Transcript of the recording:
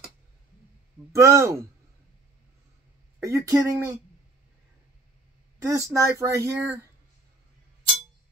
Boom! Are you kidding me? This knife right here.